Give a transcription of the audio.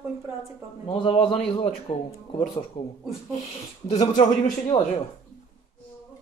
V práci pak. No, zavázaný izolačkou, kobercovkou. To jsem potřeboval hodinu ještě dělat, že jo?